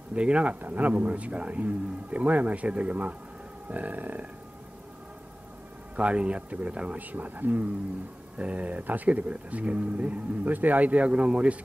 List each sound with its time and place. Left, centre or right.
0.1 s speech: right
3.6 s burping: right
5.9 s speech: right